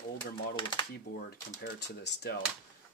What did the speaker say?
Older model of keyboard compared to this Dell.